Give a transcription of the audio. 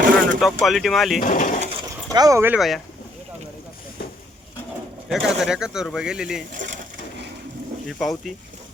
मित्रांनो, top quality माल आहे. काय भाव गेले भैया? 1071 रुपये गेलेली ही पावती.